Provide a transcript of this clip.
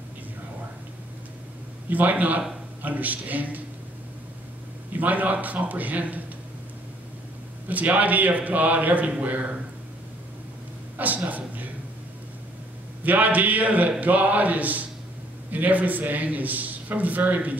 in your heart. You might not understand it. You might not comprehend it. But the idea of God everywhere, that's nothing new. The idea that God is in everything is from the very beginning.